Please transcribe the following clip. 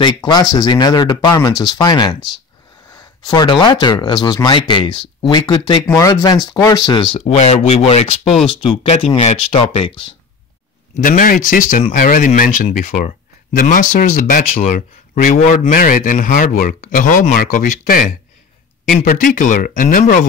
Take classes in other departments as finance. For the latter, as was my case, we could take more advanced courses where we were exposed to cutting-edge topics. The merit system I already mentioned before. The master's, the bachelor, reward merit and hard work, a hallmark of ISCTE. In particular, a number of